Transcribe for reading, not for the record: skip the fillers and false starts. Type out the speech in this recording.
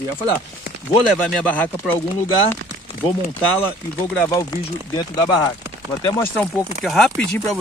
Eu falei, ah, vou levar minha barraca para algum lugar, vou montá-la e vou gravar o vídeo dentro da barraca. Vou até mostrar um pouco aqui rapidinho para